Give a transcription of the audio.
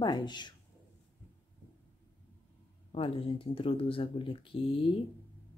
Baixo. Olha, a gente introduz a agulha aqui.